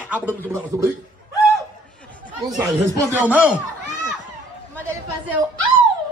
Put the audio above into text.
Não sai, respondeu não? Manda ele fazer o...